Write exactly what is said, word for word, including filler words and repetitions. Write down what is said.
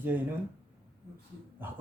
디제이는